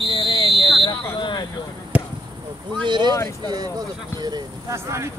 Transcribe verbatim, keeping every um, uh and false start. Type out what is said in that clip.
Reni, mi raccomando. Pugni e reni, cosa pugni e reni?